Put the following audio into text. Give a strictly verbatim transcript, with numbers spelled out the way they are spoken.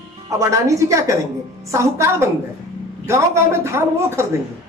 अब अडानी जी क्या करेंगे? साहूकार बन गए, गांव गांव में धान वो खरीदेंगे।